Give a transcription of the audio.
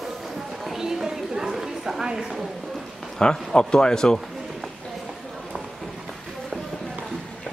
P, then you could increase the ISO. Huh? Auto ISO.